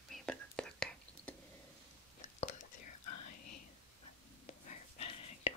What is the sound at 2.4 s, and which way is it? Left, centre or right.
Whispering, left.